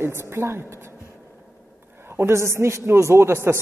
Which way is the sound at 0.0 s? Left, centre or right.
Right.